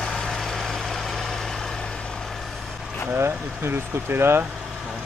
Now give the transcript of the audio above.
Voilà, les pneus de ce côté-là.